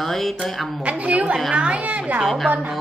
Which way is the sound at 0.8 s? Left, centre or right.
Right.